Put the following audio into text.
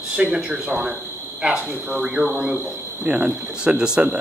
Signatures on it asking for your removal. Yeah, I just said that.